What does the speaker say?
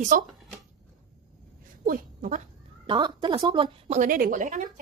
Xốp. Ui, nóng quá. Đó, rất là xốp luôn. Mọi người nên để nguội rồi hết nhá.